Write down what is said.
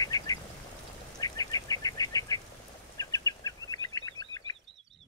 (no speech)